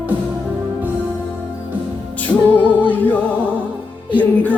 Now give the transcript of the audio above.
주여.